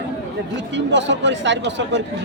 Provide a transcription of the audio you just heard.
যে 2-3 বছর করে 4 বছর করে।